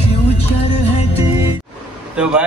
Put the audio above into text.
તો ભાઈ.